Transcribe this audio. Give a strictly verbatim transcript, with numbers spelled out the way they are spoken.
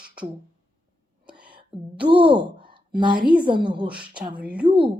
До нарізаного щавлю.